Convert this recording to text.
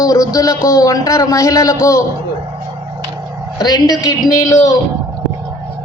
వృద్ధులకు, ఒంటరి మహిళలకు 2 కిడ్నీలు.